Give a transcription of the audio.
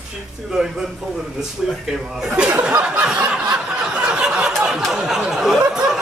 Sheep suit on, and Glenn pulled it and the sleeve came off.